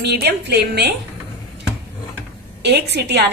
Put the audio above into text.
Medium flame में एक सीटी आने।